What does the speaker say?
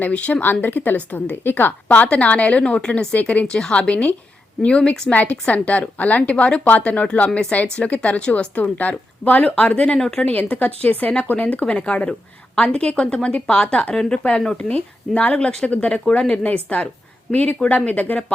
విషయం అందరికీ తెలుస్తుంది. ఇక పాత నాణేలు, నోట్లను సేకరించే హాబీని న్యూమిస్మాటిక్స్ అంటారు. అలాంటి వారు పాత నోట్లు అమ్మే సైట్స్ లోకి తరచూ వస్తూ ఉంటారు. వాళ్ళు అరుదైన నోట్లను ఎంత ఖర్చు చేసైనా కొనేందుకు వెనకాడరు. అందుకే కొంతమంది పాత 2 రూపాయల నోటుని 4 లక్షలకు ధర కూడా నిర్ణయిస్తారు. మీరు కూడా మీ దగ్గర